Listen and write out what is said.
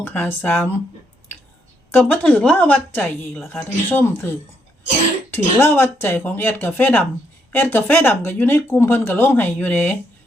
653ก็มาถือล่าวัดใจอีกล่ะค่ะท่านผู้ชมถือล่าวัดใจของแอดกาแฟดำแอดกาแฟดำก็อยู่ในกลุ่มเพิ่นก็ลงให้อยู่เด้